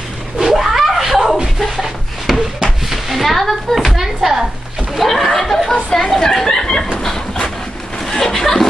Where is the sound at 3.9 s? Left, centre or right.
Centre.